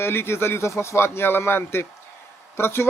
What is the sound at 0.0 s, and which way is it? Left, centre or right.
Speech, left.